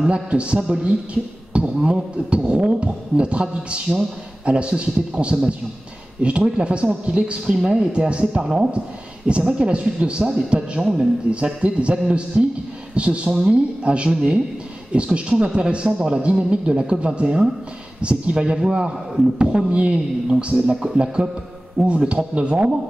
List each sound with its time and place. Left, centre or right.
0.0 s speech: right